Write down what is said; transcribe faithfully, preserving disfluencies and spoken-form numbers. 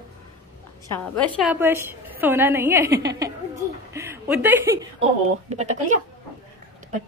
शाबाश शाबाश, सोना नहीं है उधर ही। ओहो, दुपट्टा खुल गया।